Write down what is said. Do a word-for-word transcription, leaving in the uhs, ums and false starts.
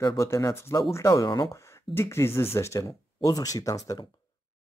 ཊར bo tena tsla ulta yo no decreases zer cheno ozuk shik tang steno.